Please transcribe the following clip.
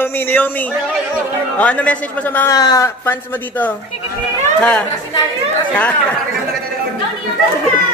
Naomi, Naomi. Oh, ano message mo sa mga fans mo dito? Ha? Ha?